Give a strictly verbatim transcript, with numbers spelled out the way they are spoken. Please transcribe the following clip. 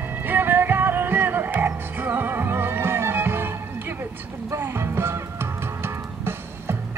If you got a little extra, well, give it to the band.